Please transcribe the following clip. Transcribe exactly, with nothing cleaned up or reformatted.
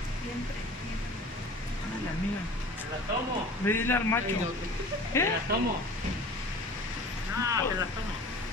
Siempre, siempre. Ándale, amiga. Se la tomo. Ve, dile al macho. ¿Eh? Se la tomo. No, se la tomo.